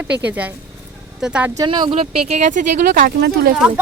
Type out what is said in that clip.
পেকে যায়, তো তার জন্য ওগুলো পেকে গেছে যেগুলো কাকিমা তুলে ফেলেছে।